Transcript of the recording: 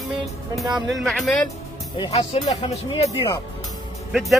من المعمل يحصل له 500 دينار.